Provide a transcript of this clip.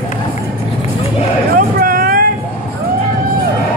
Go, Brian!